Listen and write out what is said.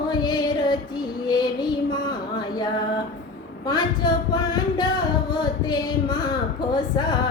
એ રચી એવી માયા, પાંચ પાંડવ તેમાં ફસાયા.